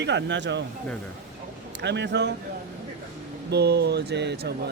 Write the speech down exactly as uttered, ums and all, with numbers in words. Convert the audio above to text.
안 나죠. 네네. 하면서 뭐 이제 저 뭐.